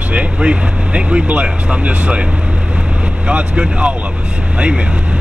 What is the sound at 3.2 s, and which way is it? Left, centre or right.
Speech, right.